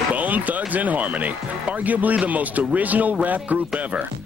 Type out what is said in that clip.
Bone Thugs-n-Harmony, arguably the most original rap group ever.